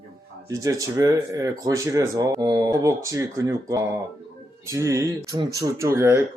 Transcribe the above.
이제 집에 거실에서 허벅지 근육과 뒤 중추 쪽에.